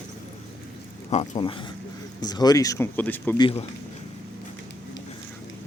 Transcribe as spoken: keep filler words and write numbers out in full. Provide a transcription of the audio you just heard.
А, то вона з горішком кудись побігла.